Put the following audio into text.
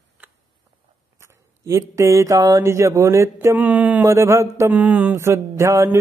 इत्येतानि जपो नित्यं मद्भक्तं श्रद्धा।